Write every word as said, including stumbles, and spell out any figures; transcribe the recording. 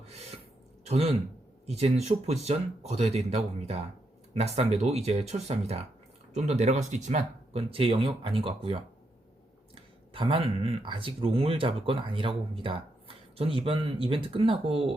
저는 이젠 숏 포지션 걷어야 된다고 봅니다. 나스닥 매도 이제 철수합니다. 좀 더 내려갈 수도 있지만 그건 제 영역 아닌 것 같고요. 다만 아직 롱을 잡을 건 아니라고 봅니다. 저는 이번 이벤트 끝나고.